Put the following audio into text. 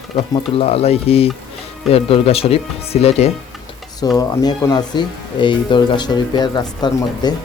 রহমতুল্লাহ আলাইহি এর দরগা শরীফ সিলেটে। সো আমি এখন আছি এই দরগা শরীফের রাস্তার মধ্যে।